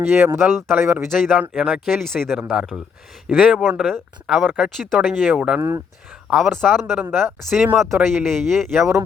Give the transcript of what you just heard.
முதல் தலைவர் விஜய்தான் என கேலி செய்திருந்தார்கள். இதேபோன்று அவர் கட்சி தொடங்கியவுடன் அவர் சார்ந்திருந்த சினிமா துறையிலேயே எவரும்